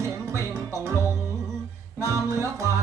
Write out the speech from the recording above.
เห็นเป็นต้องลง งามเหลือฟ้า